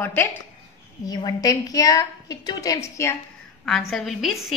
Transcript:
Got it? ये 1 time किया, ये 2 टाइम्स किया, answer will be same.